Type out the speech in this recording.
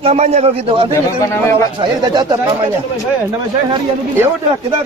Namanya kalau gitu, nanti menolak saya, kita catat namanya. Nama saya Haryanudin. Ya udah, kita.